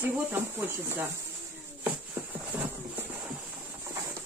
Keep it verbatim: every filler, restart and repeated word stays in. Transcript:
Чего там хочется?